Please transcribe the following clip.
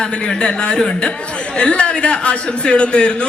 Family ഉണ്ട്, എല്ലാവരും ഉണ്ട്. എല്ലാവിധ ആശംസകളും നേരുന്നു.